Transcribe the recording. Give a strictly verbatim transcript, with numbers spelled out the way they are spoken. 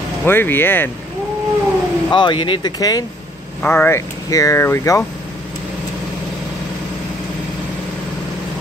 Muy bien. Oh, you need the cane? All right, here we go.